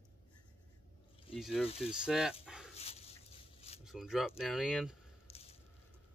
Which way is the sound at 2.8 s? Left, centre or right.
Centre.